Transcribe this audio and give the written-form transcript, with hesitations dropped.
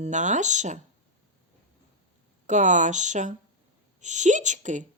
Наша каша. Щічки.